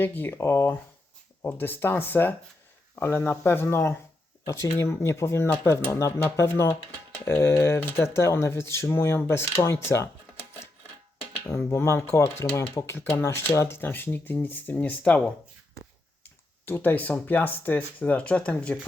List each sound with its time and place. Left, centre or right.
0.0 s speech: left
11.7 s speech: left
16.6 s speech: left